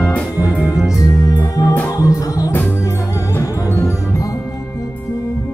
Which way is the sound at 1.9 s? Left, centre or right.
Left.